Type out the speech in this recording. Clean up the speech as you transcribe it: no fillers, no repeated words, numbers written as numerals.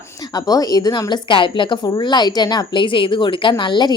അപ്പോൾ ഇത് നമ്മൾ സ്കാൽപ്പിലൊക്കെ ഫുള്ളായിട്ട് തന്നെ അപ്ലൈ ചെയ്ത് കൊടുക്കുക. നല്ല